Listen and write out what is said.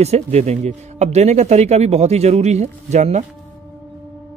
इसे दे देंगे। अब देने का तरीका भी बहुत ही ज़रूरी है जानना।